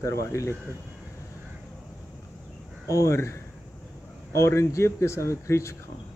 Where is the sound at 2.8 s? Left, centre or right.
Left.